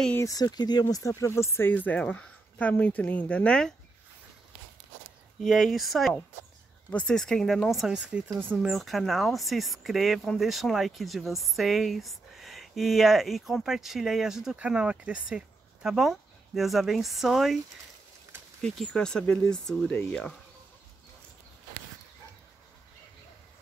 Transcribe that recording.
É isso, eu queria mostrar pra vocês ela. Tá muito linda, né? E é isso aí. Vocês que ainda não são inscritos no meu canal, se inscrevam, deixem um like de vocês e compartilha e ajuda o canal a crescer, tá bom? Deus abençoe. Fique com essa belezura aí, ó.